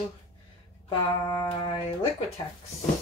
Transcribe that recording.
by Liquitex.